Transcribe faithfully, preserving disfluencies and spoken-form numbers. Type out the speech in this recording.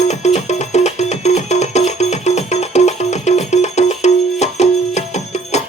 (no speech)